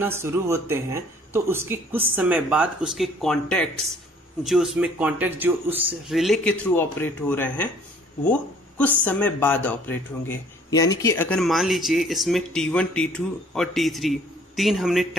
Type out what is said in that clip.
शुरू होते हैं तो उसके कुछ समय बाद उसके कॉन्टैक्ट्स जो उसमें कॉन्टैक्ट जो उस रिले के थ्रू ऑपरेट हो रहे हैं वो कुछ समय बाद ऑपरेट होंगे। यानी कि अगर मान लीजिए इसमें T1, T2 और T3 तीन हमने।